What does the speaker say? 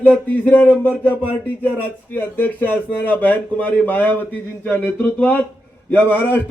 तिसऱ्या नंबरच्या पार्टीच्या राष्ट्रीय अध्यक्ष असणाऱ्या बहन कुमारी मायावतीजींच्या नेतृत्वात या महाराष्ट्र.